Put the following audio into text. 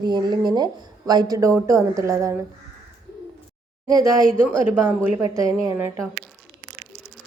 ഗ്രീനിലിങ്ങനെ white dot വന്നിട്ടുള്ളതാണ്. പിന്നെ ഇതാ ഇതും ഒരു ബാമ്പൂവിൽ പെട്ടത് തന്നെയാണ് കേട്ടോ.